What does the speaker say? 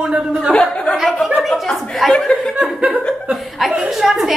Not another heartbreak. I think Sean's